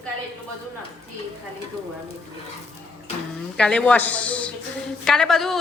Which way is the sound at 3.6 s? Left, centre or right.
Centre.